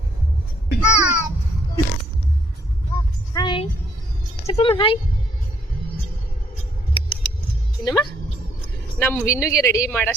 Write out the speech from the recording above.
Hi చెప్పಮ್ಮ, hi. ಇನ್ನಮ್ಮ, ನಮ್ಮ ವಿನ್ನುಗೆ ready ಮಾಡೋ.